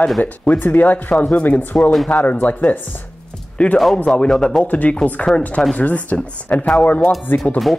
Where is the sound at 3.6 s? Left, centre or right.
Centre.